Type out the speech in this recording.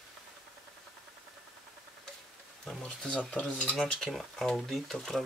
Amortyzatory ze znaczkiem Audi to